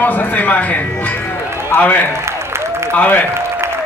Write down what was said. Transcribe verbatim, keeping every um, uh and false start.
Esta imagen. A ver, a ver.